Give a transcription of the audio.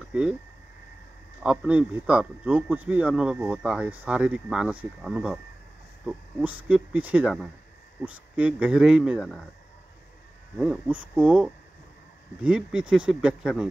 के अपने भीतर जो कुछ भी अनुभव होता है, शारीरिक मानसिक अनुभव, तो उसके पीछे जाना है, उसके गहराई में जाना है, उसको भी पीछे से व्याख्या नहीं।